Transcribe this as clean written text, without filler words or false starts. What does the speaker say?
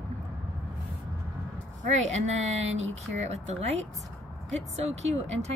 All right, and then you cure it with the light. It's so cute and tiny.